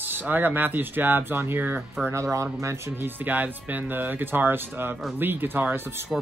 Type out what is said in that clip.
I got Matthias Jabs on here for another honorable mention. He's the guy that's been the guitarist of, or lead guitarist of